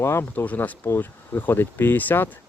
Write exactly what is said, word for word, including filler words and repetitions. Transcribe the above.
То вже у нас виходить п'ятдесят.